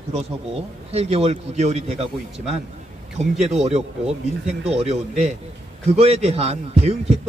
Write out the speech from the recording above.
들어서고 8개월, 9개월이 돼가고 있지만 경제도 어렵고 민생도 어려운데 그거에 대한 대응책도.